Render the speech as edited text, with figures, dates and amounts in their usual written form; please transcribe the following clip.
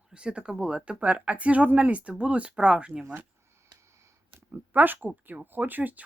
Росія таке була. Тепер, а ці журналісти будуть справжніми? Паж кубків хочуть.